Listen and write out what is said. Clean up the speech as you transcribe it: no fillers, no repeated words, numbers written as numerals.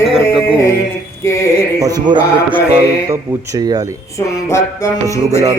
దుర్గకు పసుపు రంగు పుష్పాలతో పూజ చేయాలి. పసుపు గులాబీ.